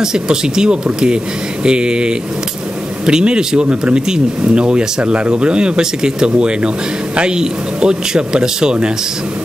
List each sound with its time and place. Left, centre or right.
0.0 s speech: centre